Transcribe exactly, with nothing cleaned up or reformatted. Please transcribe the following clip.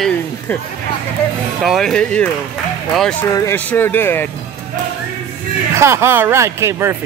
No, it hit you. Oh, it sure, it sure did. All right, Kate Murphy.